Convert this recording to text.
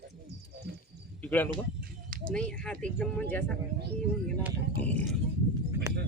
इकडे आणू का? नाही, हात एकदम म्हणजे असा हे होऊन गेला होता.